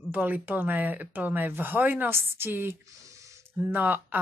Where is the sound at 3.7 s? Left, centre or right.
Right.